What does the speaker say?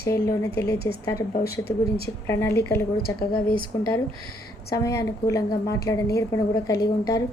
శైలిలోనే తెలియజేస్తారు. భవిష్యత్తు గురించి ప్రణాళికలు కూడా చక్కగా వేసుకుంటారు. సమయానుకూలంగా మాట్లాడే నేర్పును కూడా కలిగి ఉంటారు.